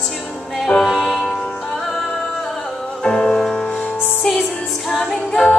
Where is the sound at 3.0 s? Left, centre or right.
Centre.